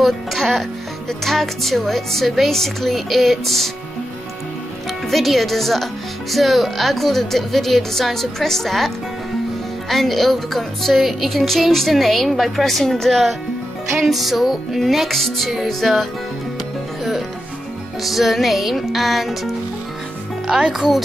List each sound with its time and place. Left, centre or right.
0.0 s music: centre
1.2 s speech: centre
5.0 s music: centre
6.3 s speech: centre
9.8 s music: centre
18.0 s music: centre
20.7 s speech: centre